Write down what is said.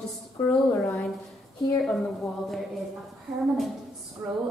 Just scroll around. Here on the wall there is a permanent scroll.